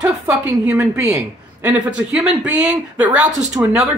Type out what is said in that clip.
A fucking human being. And if it's a human being that routes us to another